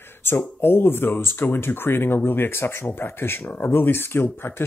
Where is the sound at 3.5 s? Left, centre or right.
Left.